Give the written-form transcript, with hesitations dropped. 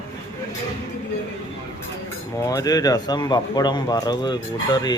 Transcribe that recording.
മോര്, രസം, പപ്പടം, വറവ്, കൂട്ടറി.